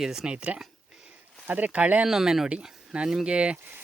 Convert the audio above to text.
ಇದೆ ಸ್ನೇಹಿತರೆ. ಆದರೆ ಕಳೆಯನ್ನೊಮ್ಮೆ ನೋಡಿ, ನಾನು ನಿಮಗೆ.